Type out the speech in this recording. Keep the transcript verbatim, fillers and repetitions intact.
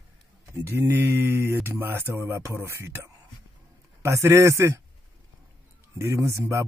Ndini headmaster wevaprofita pasi rese, ndiri muZimbabwe.